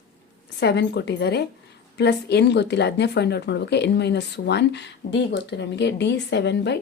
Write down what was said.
Seven ಕೊಟ್ಟಿದ್ದಾರೆ. Plus N ಗೊತ್ತಿಲ್ಲ, ಅದನ್ನೇ ಫೈಂಡ್ ಔಟ್ ಮಾಡಬೇಕು. N minus one. D ಗೊತ್ತು ನಮಗೆ, D seven by.